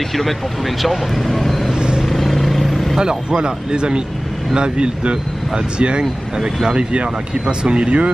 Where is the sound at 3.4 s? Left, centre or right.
Right.